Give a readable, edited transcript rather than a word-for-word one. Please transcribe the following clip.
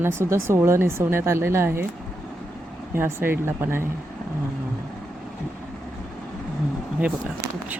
सुद्धा सोहळं नेसवण्यात आलेलं आहे. ह्या साईडला पण आहे. हे बघा, खूप छान.